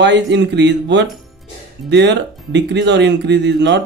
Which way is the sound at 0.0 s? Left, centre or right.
Right.